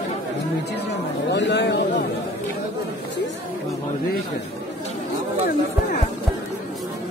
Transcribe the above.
همه چیز. مغازه.